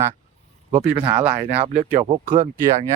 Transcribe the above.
นะ รถมีปัญหาอะไรนะครับเรื่องเกี่ยวพวกเครื่องเกียร์เงี้ย